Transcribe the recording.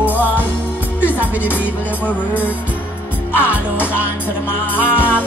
This are for the people that will work. All over to the mark.